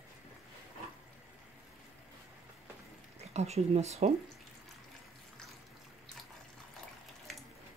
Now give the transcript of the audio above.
تلقاه بشوية الماء سخون.